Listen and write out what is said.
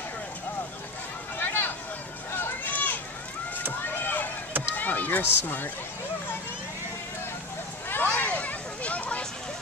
Oh, you're smart.